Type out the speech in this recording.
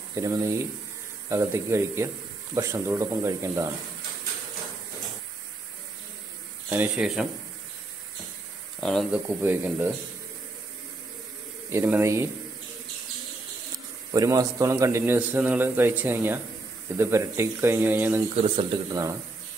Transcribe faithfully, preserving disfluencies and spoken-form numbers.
എരുമ നെയ്യ് അകത്തേക്ക് കഴിക്കുക, ഭക്ഷണത്തോടൊപ്പം കഴിക്കേണ്ടതാണ്. അതിനുശേഷം ആണ് ഇതൊക്കെ ഉപയോഗിക്കേണ്ടത്. എരുമ നെയ്യ് ഒരു മാസത്തോളം കണ്ടിന്യൂസ് നിങ്ങൾ കഴിച്ചു കഴിഞ്ഞാൽ, ഇത് പുരട്ടി കഴിഞ്ഞ് കഴിഞ്ഞാൽ നിങ്ങൾക്ക് റിസൾട്ട് കിട്ടുന്നതാണ്.